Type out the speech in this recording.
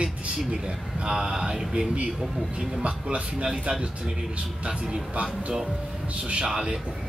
Simile a Airbnb o Booking, ma con la finalità di ottenere risultati di impatto sociale.